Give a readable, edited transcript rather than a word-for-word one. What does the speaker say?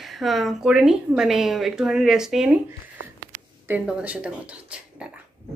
করে নিই, মানে একটুখানি রেস্ট নিয়ে নিই, দেন তোমাদের সাথে কথা হচ্ছে। টাটা।